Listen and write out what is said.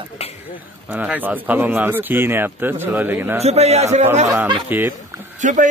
Mana hozir palonlarimiz kiyinyapti, chiroyligina. Formalarni kiyib.